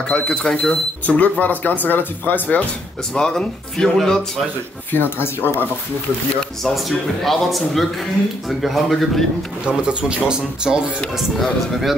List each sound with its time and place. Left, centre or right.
0.1 s speech: centre
1.0 s speech: left
3.2 s speech: centre
4.9 s speech: left
7.2 s speech: centre
9.7 s speech: centre
11.1 s speech: centre